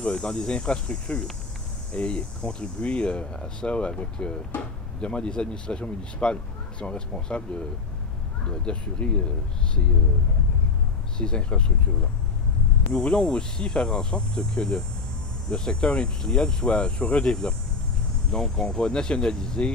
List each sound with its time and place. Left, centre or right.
0.0 s speech: left
11.1 s speech: left
12.9 s speech: left